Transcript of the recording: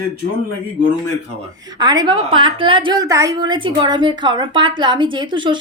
ঝোল নাকি গরমের খাবার? আরে বাবা, পাতলা ঝোল, তাই বলেছি গরমের খাবার পাতলা। আমি যেহেতু।